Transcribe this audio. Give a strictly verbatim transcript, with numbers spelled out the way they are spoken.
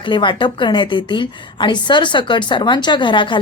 दाखले वाटप करण्यात येतील आणि सरसकट सर्वांच्या घराखाली.